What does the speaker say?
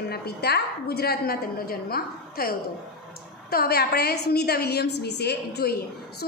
તેમના પિતા ગુજરાતમાં તેમનો જન્મ થયો હતો. તો હવે આપણે સુનીતા વિલિયમ્સ વિશે જોઈએ.